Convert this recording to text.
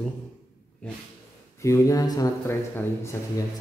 Ya, view-nya sangat keren sekali, bisa dilihat.